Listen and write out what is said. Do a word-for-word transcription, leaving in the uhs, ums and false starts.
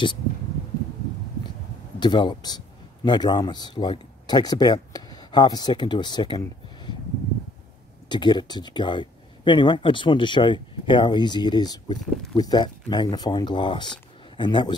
Just develops. No dramas. Like, takes about half a second to a second to get it to go. But anyway, I just wanted to show how easy it is with, with that magnifying glass. And that was